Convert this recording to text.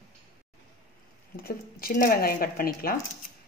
அடுத்து சின்ன வெங்காயம் கட் பண்ணிக்கலாம்.